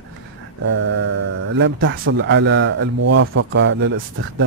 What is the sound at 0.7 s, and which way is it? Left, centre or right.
A man's voice, right.